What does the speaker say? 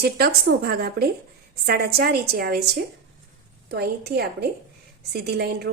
જે ટક્સનો ભાગ આપણે 4.5 ઇંચે આવે છે, તો અહીંથી આપણે સીધી લાઈન ડ્રો.